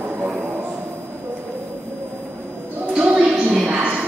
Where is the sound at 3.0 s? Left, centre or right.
Centre.